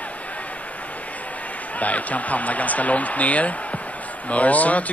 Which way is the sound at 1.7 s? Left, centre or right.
Left.